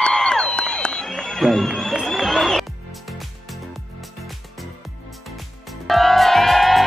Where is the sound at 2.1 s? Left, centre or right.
Centre.